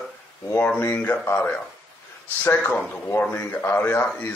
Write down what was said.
warning area. Second warning area is